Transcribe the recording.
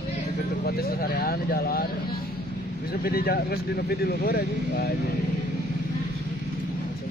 Bentuk batas sasarean di jalan. Geus nepi di luhur anjing. Anjing. Langsung.